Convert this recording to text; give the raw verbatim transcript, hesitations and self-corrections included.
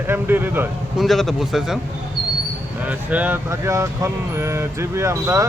MD হৃদয়। কোন জায়গাতে পৌঁছেছেন? সে তাকে এখন জিবি আমরা।